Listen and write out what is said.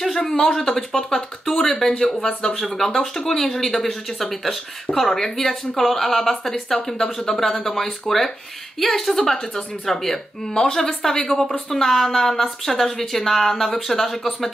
Że może to być podkład, który będzie u Was dobrze wyglądał, szczególnie jeżeli dobierzecie sobie też kolor. Jak widać, ten kolor Alabaster jest całkiem dobrze dobrany do mojej skóry. Ja jeszcze zobaczę, co z nim zrobię. Może wystawię go po prostu na sprzedaż, wiecie, na wyprzedaży kosmetyków.